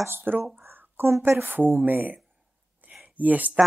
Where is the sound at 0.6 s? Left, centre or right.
Right.